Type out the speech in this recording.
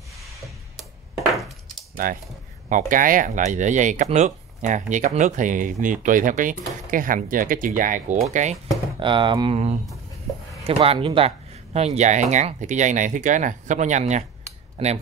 Đây, một cái là để dây cấp nước nha. Dây cấp nước thì tùy theo cái chiều dài của cái van của chúng ta, nó dài hay ngắn thì cái dây này thiết kế nè, khớp nó nhanh nha anh em.